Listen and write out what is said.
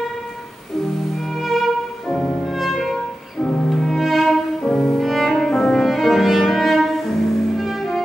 (no speech)